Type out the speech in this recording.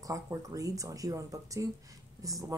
Clockwork Reads on here on BookTube. This is one.